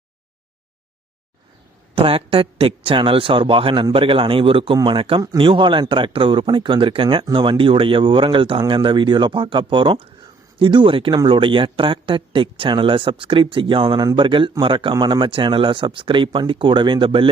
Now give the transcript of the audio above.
Tractor tech channel சார்பாக நண்பர்கள் அனைவருக்கும் வணக்கம். New Haaland tractor விற்பனைக்கு வந்திருக்கேங்க. இந்த வண்டியுடைய விவரங்கள் தாங்க இந்த வீடியோவில் பார்க்க போகிறோம். இதுவரைக்கும் நம்மளுடைய டிராக்டர் டெக் சேனலை சப்ஸ்கிரைப் செய்யாத நண்பர்கள் மறக்காமல் நம்ம சேனலை சப்ஸ்கிரைப் பண்ணி கூடவே இந்த பெல்